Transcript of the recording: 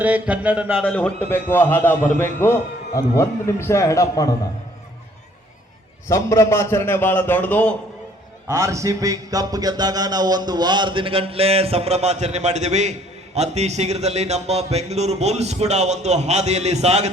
ಕನ್ನಡ ನಾಡಲ್ಲಿ ಹುಟ್ಟಬೇಕು, ಹಾಡ ಬರಬೇಕು. ಅದು ಒಂದು ನಿಮಿಷ ಹೆಡಪ್ ಮಾಡೋಣ. ಸಂಭ್ರಮಾಚರಣೆ ಬಹಳ ದೊಡ್ಡದು. RCB cup ಗೆದ್ದಾಗ ನಾವು ಒಂದು ವಾರ ದಿನಗಂಟ್ಲೆ ಸಂಭ್ರಮಾಚರಣೆ ಮಾಡಿದೀವಿ. ಅತಿ ಶೀಘ್ರದಲ್ಲಿ ನಮ್ಮ ಬೆಂಗಳೂರು ಬುಲ್ಸ್ ಕೂಡ ಒಂದು ಹಾದಿಯಲ್ಲಿ ಸಾಗ.